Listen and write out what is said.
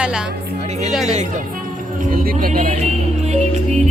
आणि हेल्दी, एकदम हेल्दी प्रकार आहे.